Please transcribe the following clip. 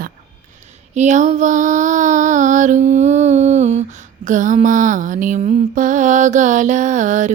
ఎవ్వరు గమనింపగలరు.